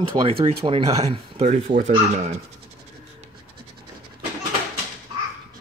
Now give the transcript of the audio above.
23, 29, 34, 39.